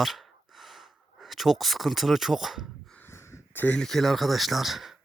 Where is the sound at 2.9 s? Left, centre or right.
Left.